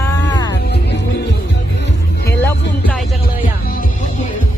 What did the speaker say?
เห็นแล้วภูมิใจจังเลยอ่ะ